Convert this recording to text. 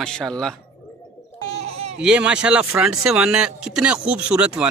माशाल्लाह ये माशाल्लाह फ्रंट से वन है, कितने खूबसूरत वन।